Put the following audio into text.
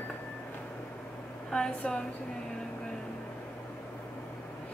Hi, so I'm gonna.